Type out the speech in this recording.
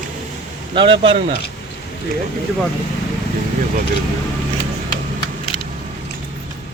நான் அப்படியே பாருங்கண்ணா. எங்கே பார்க்குறது?